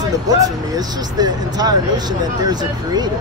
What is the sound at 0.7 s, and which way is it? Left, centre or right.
Speech, centre.